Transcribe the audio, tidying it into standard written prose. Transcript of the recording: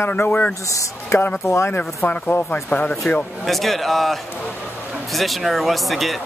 Out of nowhere and just got him at the line there for the final qualifying spot. How'd it feel? It's good. Positioner was to get